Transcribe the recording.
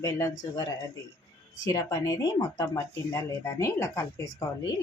బెల్లం షుగర్ అది సిరప్ అనేది మొత్తం పట్టిందా లేదా అని ఇలా కలిపేసుకోవాలి.